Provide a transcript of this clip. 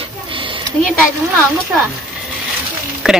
Ini ta chúng nó có sao?